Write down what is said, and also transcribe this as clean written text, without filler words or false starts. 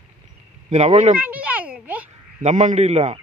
ನೀನು ಅವಾಗಲೇ ನಮ್ಮ ಅಂಗಡಿ ಇಲ್ಲ.